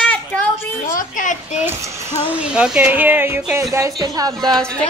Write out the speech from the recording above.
Toby. Look at this Tony. Okay, here, you guys can have the stick.